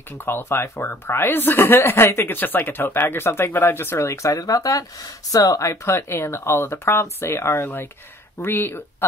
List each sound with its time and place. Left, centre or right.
0.1 s speech: left